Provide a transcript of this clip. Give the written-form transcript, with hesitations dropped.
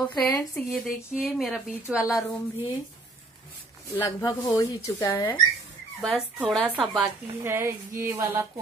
तो फ्रेंड्स ये देखिए मेरा बीच वाला रूम भी लगभग हो ही चुका है, बस थोड़ा सा बाकी है। ये वाला।